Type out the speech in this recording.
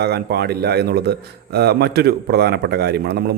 ആകാൻ പാടില്ല എന്നുള്ളത് മറ്റൊരു പ്രധാനപ്പെട്ട കാര്യമാണ്. നമ്മൾ.